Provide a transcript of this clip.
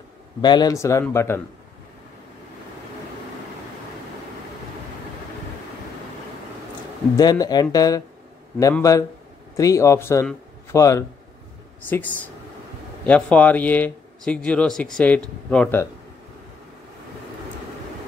Balance run button. Then enter number 3 option for 6 FRA 6068 router.